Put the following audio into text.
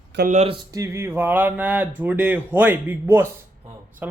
Colours TV વાળાના જોડે હોય big boss.